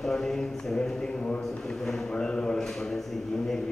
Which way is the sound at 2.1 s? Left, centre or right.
Centre.